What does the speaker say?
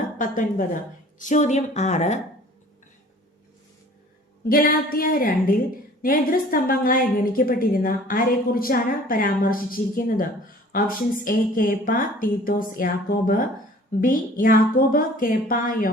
19. ചോദ്യം 6. ഗലാത്യ 2-ൽ നേതൃസ്തംഭങ്ങളായി ഗണിക്കപ്പെട്ടിരുന്ന ആരെക്കുറിച്ചാണ് പരാമർശിച്ചിരിക്കുന്നത്? Options: A Kepha, Titus, Yakob. B Yakob, Kepha,